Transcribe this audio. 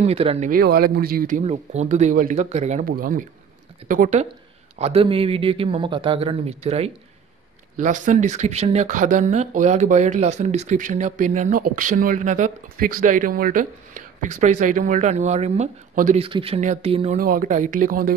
විතරක් නෙවෙයි, ඔයාලගේ මුළු ජීවිතේම හොඳ දේවල් ටිකක් කරගන්න පුළුවන් වෙයි. එතකොට අද මේ වීඩියෝ එකෙන් මම කතා කරන්නේ මෙච්චරයි. ලස්සන ඩිස්ක්‍රිප්ෂන් එකක් හදන්න, ඔයාගේ බයර්ට ලස්සන ඩිස්ක්‍රිප්ෂන් එකක් පෙන්වන්න ඔක්ෂන් වලට නැතත් ෆික්ස්ඩ් අයිටම් වලට, fix price item වලට අනිවාර්යයෙන්ම හොඳ ඩිස්ක්‍රිප්ෂන් එකක් තියෙන්න ඕනේ. ඔයාගේ ටයිටල් එක හොඳ.